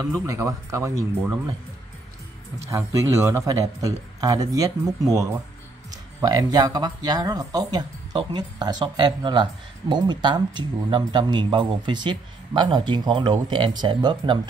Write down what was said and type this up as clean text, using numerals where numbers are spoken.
Nút này các bác nhìn bộ nấm này. Hàng tuyển lựa nó phải đẹp từ A đến Z mút mùa các bác. Và em giao các bác giá rất là tốt nha, tốt nhất tại shop em nó là 48.500.000 bao gồm phí ship. Bác nào chuyển khoản đủ thì em sẽ bớt 500.